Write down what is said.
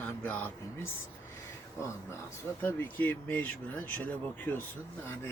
Bir abimiz. Ondan sonra tabii ki mecburen şöyle bakıyorsun hani.